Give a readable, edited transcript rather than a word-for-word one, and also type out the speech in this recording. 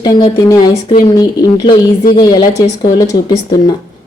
ఇష్టంగా తినే ఐస్ క్రీమ్ని ఇంట్లో ఈజీగా ఎలా చేసుకోవాలో చూపిస్తున్నా.